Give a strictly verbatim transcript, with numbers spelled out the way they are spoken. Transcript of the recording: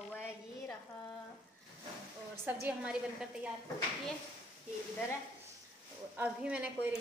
हुआ है, ये रहा। और सब्जी हमारी बनकर तैयार हो चुकी है, ये इधर है। और अभी मैंने कोई।